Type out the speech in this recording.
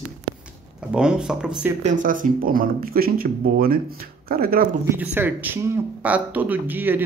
Tá bom? Só pra você pensar assim, pô, mano, o Bico é gente boa, né? O cara grava o vídeo certinho, pá, todo dia ali.